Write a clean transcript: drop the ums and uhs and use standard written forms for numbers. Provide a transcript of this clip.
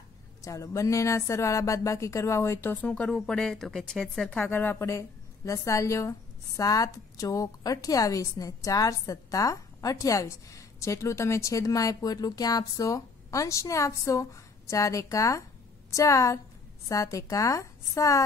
ચાલો, બંનેના સરવાળા બાદબાકી કરવા હોય તો શું કરવું પડે? તો કે છેદ સરખા કરવા પડે. લસા લ્યો, 7 ચોક 28 ને 4 સત્તા 28. જેટલું તમે છેદમાં આપ્યું એટલું ક્યાં આપશો? અંશને આપશો. 4 એકા 4, 7 એકા 7.